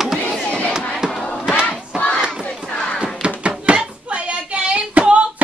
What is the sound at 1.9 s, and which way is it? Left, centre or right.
Battle cry, right.